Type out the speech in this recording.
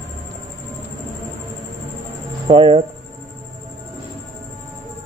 शायद।